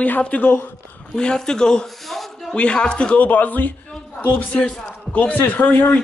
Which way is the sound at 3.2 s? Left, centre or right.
Left.